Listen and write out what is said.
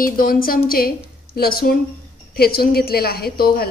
मी 2 चमचे लसूण ठेचून घेतलेला आहे तो घालते.